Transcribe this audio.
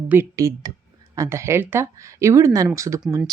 ಬಿಟ್ಟಿದ್ದು ಅಂತ ಹೇಳ್ತಾ ಈ ವಿಡಿಯೋ ನಾನು ಮುಗಿಸೋದಕ್ಕೆ ಮುಂಚೆ.